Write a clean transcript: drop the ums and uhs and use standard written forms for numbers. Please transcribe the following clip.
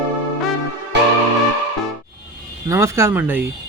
नमस्कार मंडळी.